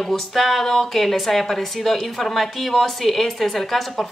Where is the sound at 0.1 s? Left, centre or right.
Centre.